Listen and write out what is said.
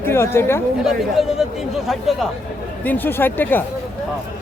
বিক্রি হচ্ছে এটা? 360 টাকা। 360 টাকা।